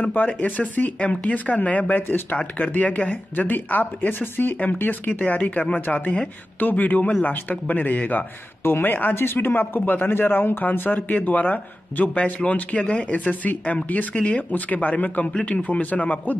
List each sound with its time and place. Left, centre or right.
0.0 s speech: left
2.0 s speech: left
2.3 s speech: left
8.6 s speech: left